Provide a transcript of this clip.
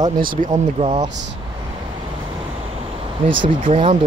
It needs to be on the grass. It needs to be grounded.